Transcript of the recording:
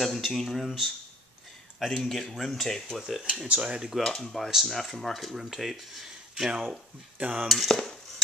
17 rims. I didn't get rim tape with it, and so I had to go out and buy some aftermarket rim tape. Now,